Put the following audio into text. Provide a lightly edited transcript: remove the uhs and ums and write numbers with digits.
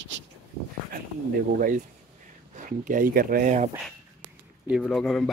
देखो गाइस हम क्या ही कर रहे हैं यहाँ पे। ये व्लॉग हमें।